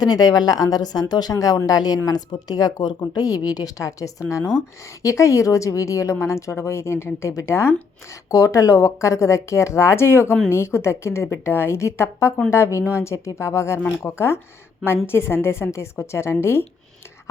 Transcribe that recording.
దయ వల్ల అందరూ సంతోషంగా ఉండాలి అని మనస్ఫూర్తిగా కోరుకుంటూ ఈ వీడియో స్టార్ట్ చేస్తున్నాను. ఇక ఈరోజు వీడియోలో మనం చూడబోయేది ఏంటంటే బిడ్డ, కోటలో ఒక్కరికి దక్కే రాజయోగం నీకు దక్కింది బిడ్డ, ఇది తప్పకుండా విను అని చెప్పి బాబాగారు మనకు ఒక మంచి సందేశం తీసుకొచ్చారండి.